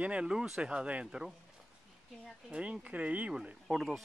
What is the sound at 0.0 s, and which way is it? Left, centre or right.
Speech, centre.